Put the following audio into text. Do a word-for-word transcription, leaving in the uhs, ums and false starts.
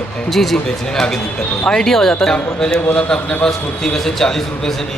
जी जी। बेचने में आगे दिक्कत होती है। आइडिया हो जाता है। आपको पहले बोला था अपने पास कुर्ती वैसे चालीस रुपए से भी।